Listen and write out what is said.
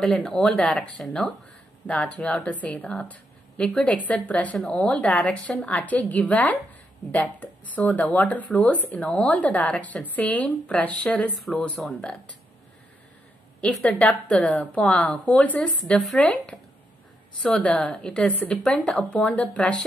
In all direction, no? That you have to say that. Liquid exert pressure in all direction at a given depth. So the water flows in all the direction. Same pressure is flows on that. If the depth, the holes is different, so it is depend upon the pressure.